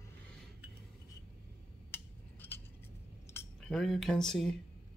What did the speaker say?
Here you can see.